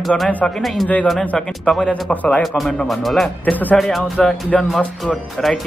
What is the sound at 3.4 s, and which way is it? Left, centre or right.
Speech, left.